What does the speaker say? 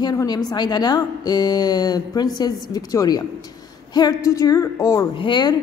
Her هون يا مس عايد على Princess Victoria. Her tutor or her.